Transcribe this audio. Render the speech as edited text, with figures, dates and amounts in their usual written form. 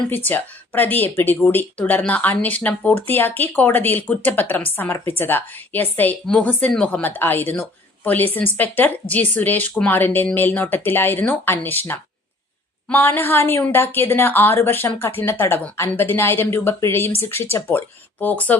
ആരംഭിച്ച് പ്രതിയെ പിടികൂടി. തുടർന്ന് അന്വേഷണം പൂർത്തിയാക്കി കോടതിയിൽ കുറ്റപത്രം സമർപ്പിച്ചത് SI Muhsin Muhammad ആയിരുന്നു. Police inspector G Suresh കുമാറിന്റെ മേൽനോട്ടത്തിലായിരുന്നു അന്വേഷണം. മാനഹാനിയുണ്ടാക്കിയതിന് 6 വർഷം കഠിന തടവും 50,000 രൂപ പിഴയും ശിക്ഷിച്ചപ്പോൾ പോക്സോ.